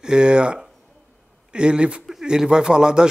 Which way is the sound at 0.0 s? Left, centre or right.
Centre.